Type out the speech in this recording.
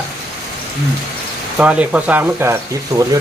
ตอนเลขพอสร้างมันก็ติดศูนย์อยู่